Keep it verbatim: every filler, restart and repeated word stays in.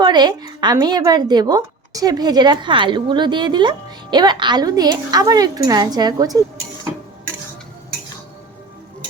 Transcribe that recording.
পরে আমি এবার দেব সে ভেজে রাখা আলুগুলো দিয়ে দিলাম। এবার আলু দিয়ে আবার একটু নাড়াচাড়া করছি।